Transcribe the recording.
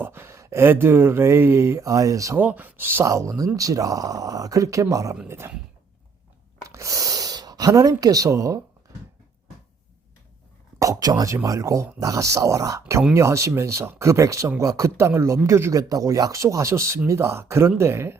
에드레이아에서 싸우는지라. 그렇게 말합니다. 하나님께서 걱정하지 말고 나가 싸워라 격려하시면서 그 백성과 그 땅을 넘겨주겠다고 약속하셨습니다. 그런데